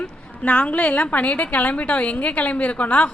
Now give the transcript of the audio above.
நாங்களும் எல்லாம் பண்ணிட்டு கிளம்பிட்டோம். எங்கே கிளம்பியிருக்கோம்னா